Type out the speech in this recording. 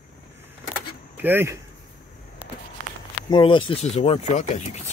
Okay. More or less, this is a work truck, as you can see.